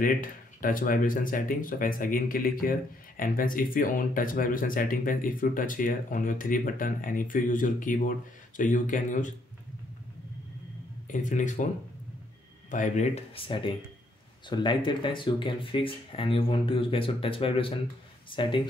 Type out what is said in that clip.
Touch vibration setting. So guys, again click here, and friends, if you on touch vibration setting, friends, if you touch here on your three button and if you use your keyboard, so you can use Infinix phone vibrate setting. So like that guys, you can fix and you want to use guys so touch vibration setting.